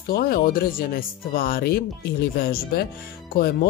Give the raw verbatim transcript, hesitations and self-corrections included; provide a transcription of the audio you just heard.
Postoje određene stvari ili vežbe koje